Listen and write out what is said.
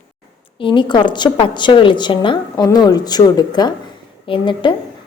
ഇനി കുറച്ച് പച്ച വെളിച്ചെണ്ണ ഒന്ന് ഒഴിച്ചു കൊടുക്കുക. എന്നിട്ട്